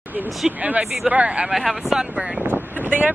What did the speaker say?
In jeans. I might be burnt. I might have a sunburn. The thing I